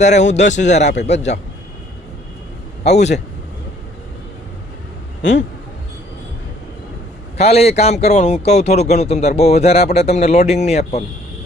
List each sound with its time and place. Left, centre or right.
0.0 s speech: left
0.9 s a man's voice: left
1.1 s a man's voice: left
2.8 s a man's voice: left
7.3 s a man's voice: left